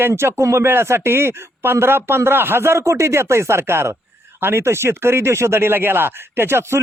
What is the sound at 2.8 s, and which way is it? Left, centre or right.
Speech, right.